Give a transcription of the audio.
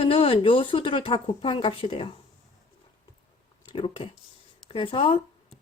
요 수들을 다 곱한 값이 돼요. 이렇게. 그래서